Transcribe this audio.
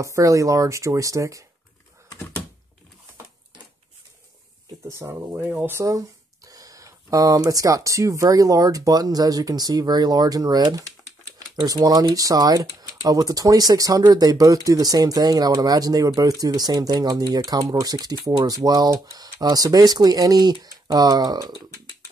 A fairly large joystick. Get this out of the way also. It's got two very large buttons, as you can see, very large and red. There's one on each side. With the 2600, they both do the same thing, and I would imagine they would both do the same thing on the Commodore 64 as well. So basically any